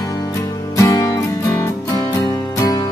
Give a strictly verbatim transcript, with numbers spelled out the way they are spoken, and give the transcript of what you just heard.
(no speech)